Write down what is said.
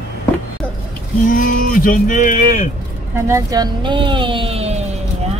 우, 좋네. Hana Johnny.